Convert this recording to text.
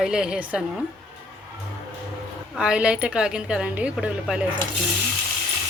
Oil వేసేసాను. Oil అయితే కాగింది కదండి, ఇప్పుడు ఉల్లిపాయలు వేసేస్తున్నాను.